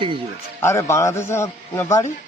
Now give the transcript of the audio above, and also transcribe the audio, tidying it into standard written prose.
গেছিল। আরে বাংলাদেশে বাড়ি।